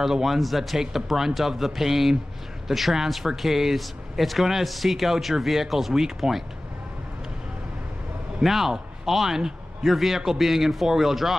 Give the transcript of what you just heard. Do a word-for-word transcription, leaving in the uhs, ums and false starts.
Are the ones that take the brunt of the pain, the transfer case. It's gonna seek out your vehicle's weak point. Now, on your vehicle being in four-wheel drive,